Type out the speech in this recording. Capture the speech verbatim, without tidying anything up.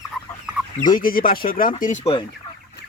দুই কেজি পাঁচশো গ্রাম, তিরিশ পয়েন্ট।